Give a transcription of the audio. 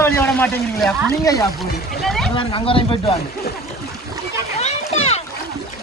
வழி விட மாட்டேங்கிறீங்களே, குனிங்க ஐயா போய். அங்க வரையும் போயிட்டு வாங்க.